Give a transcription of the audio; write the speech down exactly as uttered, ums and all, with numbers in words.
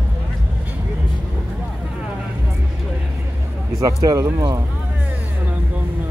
Les acteurs هذوما. أنا نظن.